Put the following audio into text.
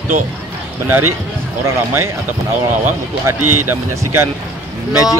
Untuk menarik orang ramai ataupun orang awam untuk hadir dan menyaksikan Magic.